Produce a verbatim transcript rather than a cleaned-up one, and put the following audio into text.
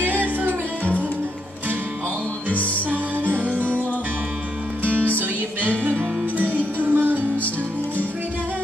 Forever on this side of the wall, so you better make the most of every day.